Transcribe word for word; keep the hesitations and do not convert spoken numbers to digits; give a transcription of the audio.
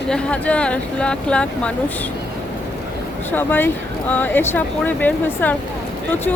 যে হাজার লাখ লাখ মানুষ সবাই এসা পড়ে বের হয়েছে, আর প্রচুর।